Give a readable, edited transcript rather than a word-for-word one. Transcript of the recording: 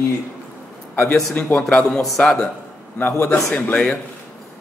Havia sido encontrado moçada na Rua da Assembleia.